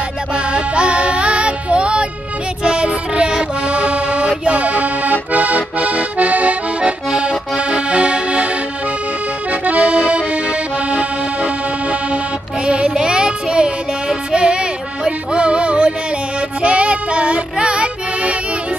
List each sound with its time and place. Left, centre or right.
0.3 s music: right
7.1 s accordion: right
9.5 s accordion: right
12.6 s music: right